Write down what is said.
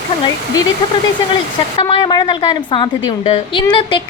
മേഘങ്ങൾ വിവിധ പ്രദേശങ്ങളിൽ ശക്തമായ മഴ നൽകാനും സാധ്യതയുണ്ട്. ഇന്ന് തെക്ക്